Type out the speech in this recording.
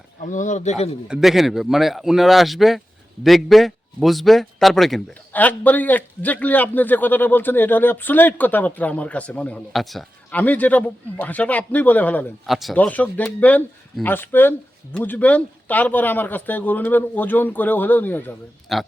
আপনি ওনারা দেখে নেবেন। দেখে নেবে, মানে ওনারা আসবে, দেখবে, বুঝবে, তারপরে কিনবে। একবারই একজাক্টলি আপনি যে কথাটা বলছেন এটা হলো অ্যাবসোলিউট কথাবার্তা আমার কাছে মনে হলো। আচ্ছা। আমি যেটা ভাষাটা আপনি বলে ফেলালেন। আচ্ছা। দর্শক দেখবেন, আসবেন, বুঝবেন, তারপরে আমার কাছ থেকে গরু নেবেন, ওজন করে হলেও নিয়ে যাবেন। আচ্ছা।